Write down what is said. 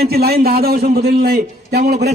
त्यांची लाईन 10-10 वर्ष बदलली नाही, त्यामुळे बऱ्याच.